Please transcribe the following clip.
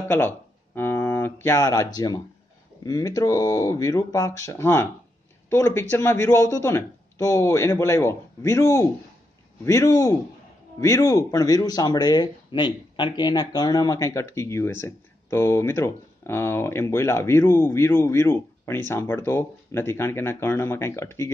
કલ કયા રાજ્યમાં? મિત્રો, વિરૂપાક્ષ, હા, તો ઓલો પિક્ચરમાં વીરુ આવતો હતો ને, તો એને બોલાવ્યો, વીરુ વીરુ વીરુ, પણ વીરુ સાંભળે નહીં, કારણ કે એના કર્ણમાં કંઈક અટકી ગયું હશે. તો મિત્રો, એમ બોલ્યા, વીરુ વીરુ વીરુ, પણ એ સાંભળતો નથી, કારણ કે એના કર્ણમાં કંઈક અટકી.